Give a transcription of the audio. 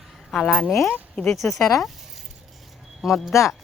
అలానే ఇది చూసారా, ముద్ద.